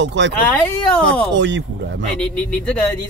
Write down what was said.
快哎呦，快脱衣服了，哎，你这个。